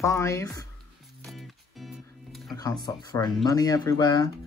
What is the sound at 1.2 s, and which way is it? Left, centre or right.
Music, centre.